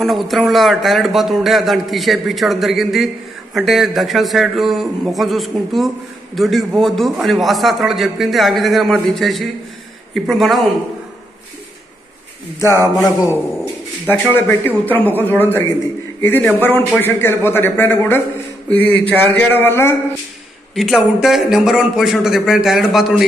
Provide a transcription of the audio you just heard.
మన ఉత్తరంలో toilet bathroom ఉండే దాన్ని తీసేయించడం జరిగింది. అంటే దక్షిణ సైడ్ ముఖం చూసుకుంటూ దొడ్డికి పోవద్దు అని వాస్తుశాస్త్రంలో చెప్పింది. ఆ విధంగా మనం తీసేసి ఇప్పుడు మనం మనకు దక్షిణంలో పెట్టి ఉత్తరం ముఖం చూడడం జరిగింది. ఇది నెంబర్ 1 పొజిషన్కి వెళ్ళిపోతారు. ఎప్పుడైనా కూడా ఇది చార్జ్ చేయడం వల్ల ఇట్లా ఉంటే నెంబర్ 1 పొజిషన్ ఉంటుంది. ఎప్పుడైనా టాయిలెట్ బాత్రూమ్.